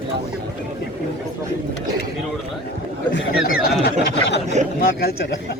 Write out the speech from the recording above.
మీరు కూడా మా కల్చర్.